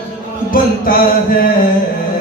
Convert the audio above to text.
बनता है।